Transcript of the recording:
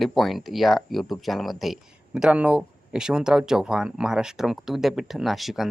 Point या YouTube चॅनलमध्ये. मित्रांनो, यशवंतराव चव्हाण महाराष्ट्र मुक्त विद्यापीठ नाशिक.